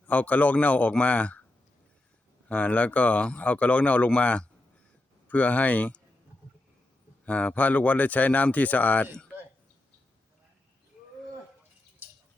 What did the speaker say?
เอากระรอกเน่าออกมา แล้วก็เอากระรอกเน่าลงมา เพื่อให้ พระลูกวัดได้ใช้น้ำที่สะอาด